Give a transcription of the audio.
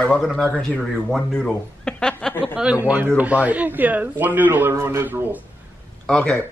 Welcome to Macaroni and Cheese Review. One noodle. The one noodle bite. Yes. One noodle, everyone knows the rules. Okay.